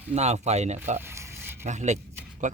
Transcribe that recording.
หน้าไฟเนี่ยก็ นะเหล็ก